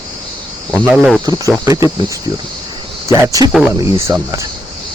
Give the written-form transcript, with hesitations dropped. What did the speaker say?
Onlarla oturup sohbet etmek istiyorum. Gerçek olan insanlar.